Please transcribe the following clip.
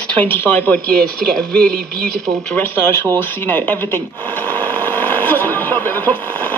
25 odd years to get a really beautiful dressage horse, you know, everything.